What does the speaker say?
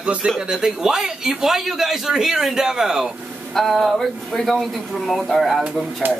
Acoustic and the thing. Why you guys are here in Davao? We're going to promote our album, Char.